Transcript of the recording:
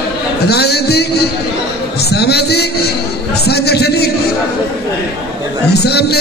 राजनीतिक, सामाजिक, साङ्गठनिक हिसाबले।